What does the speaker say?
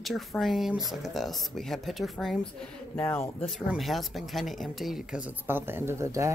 Picture frames. Look at this. We have picture frames. Now, this room has been kind of empty because it's about the end of the day.